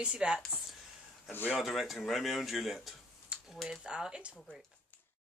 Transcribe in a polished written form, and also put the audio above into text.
Lucy Betts. And we are directing Romeo and Juliet. With our interval group.